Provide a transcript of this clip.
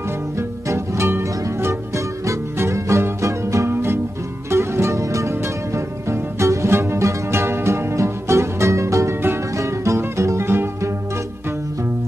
(no speech)